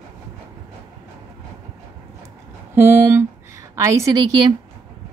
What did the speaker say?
Home. आई से देखिए।